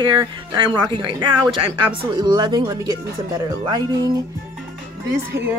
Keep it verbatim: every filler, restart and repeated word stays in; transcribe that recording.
Hair that I'm rocking right now, which I'm absolutely loving. Let me get in some better lighting. This hair.